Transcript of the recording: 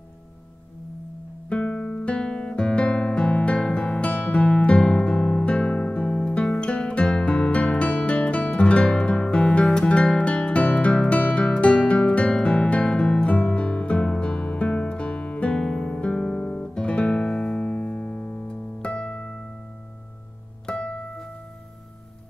(no speech)